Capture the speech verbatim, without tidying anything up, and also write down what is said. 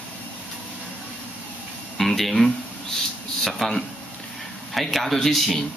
五點十分，喺較早之前。